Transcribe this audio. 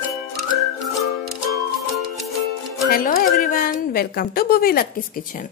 Hello everyone, welcome to Bhuvi Lucky's Kitchen.